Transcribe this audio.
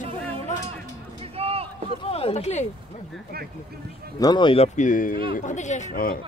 Taclé. Non, non, il a pris. Par derrière. Ouais.